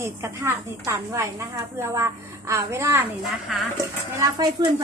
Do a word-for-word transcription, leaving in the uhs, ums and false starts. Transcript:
กระทะนี่ตันไว้นะคะ เพื่อว่าอ่าเวลานี่นะคะ เวลาไฟพื้น